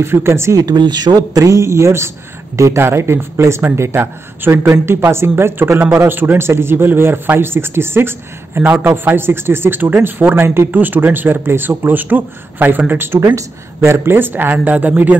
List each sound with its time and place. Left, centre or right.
0.0 s speech: right
0.7 s speech: right
13.2 s speech: right; by 15.1 s centre